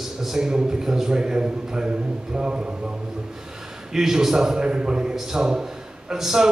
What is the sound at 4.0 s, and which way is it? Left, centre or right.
Speech, centre.